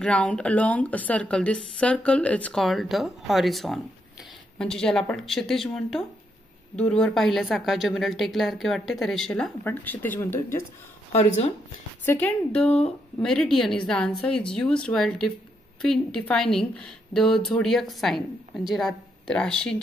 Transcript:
Ground along a circle. This circle is called the horizon. म्हणजे ज्याला आपण क्षितिज म्हणतो, दूरवर पाहिल्यास आकाश जमिनीला टेकल्यासारखे वाटते, त्या रेषेला आपण क्षितिज म्हणतो, म्हणजेच horizon. Second, the meridian is the answer, is used while defining the zodiac sign. म्हणजे राशींच्या.